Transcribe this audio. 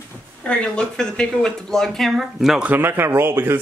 Are you going to look for the paper with the vlog camera? No, because I'm not going to roll because